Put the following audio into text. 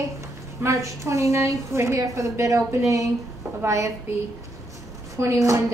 March 29th, we're here for the bid opening of IFB 21.